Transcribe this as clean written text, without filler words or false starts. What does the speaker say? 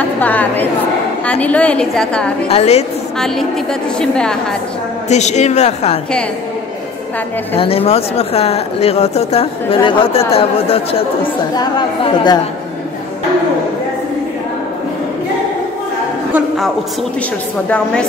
בארץ. אני לא ילידת הארץ. עלית? עליתי ב-91. 91. כן. אני מאוד שמחה לראות אותך ולראות את העבודות שאת עושה. תודה רבה. תודה. כל האוצרות היא של סמדר.